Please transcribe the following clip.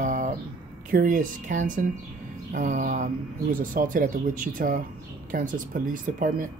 Curious Kansan, who was assaulted at the Wichita, Kansas Police Department.